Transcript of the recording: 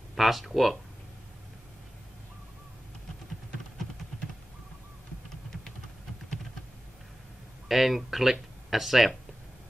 Password. And click Accept.